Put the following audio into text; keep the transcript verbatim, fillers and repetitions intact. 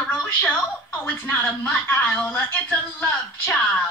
Show? Oh, it's not a mutt, Iola. It's a love child.